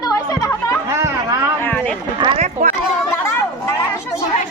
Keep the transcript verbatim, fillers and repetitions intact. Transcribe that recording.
হ্যাঁ। আরে।